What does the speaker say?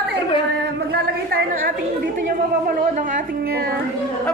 Maglalagay tayo ng ating, dito niyo mapapanood ang ating.